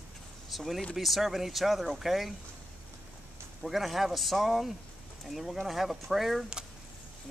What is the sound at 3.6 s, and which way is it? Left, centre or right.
Speech, centre.